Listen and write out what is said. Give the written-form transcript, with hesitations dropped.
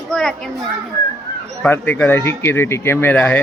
કોરા કેમેરા. ફરતી કરે સિક્યુરિટી કેમેરા હે.